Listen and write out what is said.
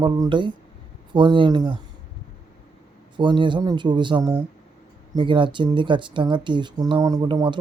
ఉంటాయి, ఫోన్ చేయండి. ఇంకా ఫోన్ చేసాం, మేము చూపిస్తాము. మీకు నచ్చింది ఖచ్చితంగా తీసుకుందాం అనుకుంటే మాత్రం.